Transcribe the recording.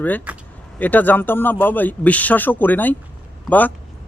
এটা জানতাম না বা বিশ্বাসও করি নাই বা।